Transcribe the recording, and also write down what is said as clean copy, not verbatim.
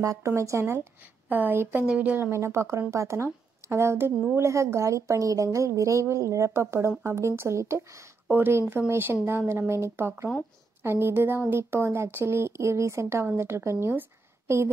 Back to my channel. இப்போ இந்த வீடியோவில் நம்ம என்ன பார்க்குறோன்னு பார்த்தோன்னா, அதாவது நூலக காலி பணியிடங்கள் விரைவில் நிரப்பப்படும் அப்படின்னு சொல்லிட்டு ஒரு இன்ஃபர்மேஷன் தான் வந்து நம்ம இன்றைக்கி பார்க்குறோம். அண்ட் இதுதான் வந்து இப்போ வந்து ஆக்சுவலி ரீசெண்டாக வந்துட்டுருக்க நியூஸ். இது.